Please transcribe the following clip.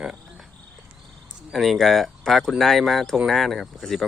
อันนี้ก็พาคุณนายมาทงนานะครับก็สิ